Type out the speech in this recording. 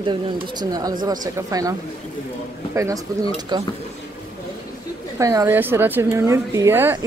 Idę w nią, dziewczyny, ale zobaczcie, jaka fajna, fajna spódniczka. Fajna, ale ja się raczej w nią nie wbiję.